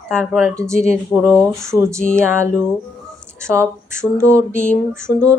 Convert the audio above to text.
তারপর একটু জিরের গুঁড়ো, সুজি, আলু, সব সুন্দর ডিম সুন্দর।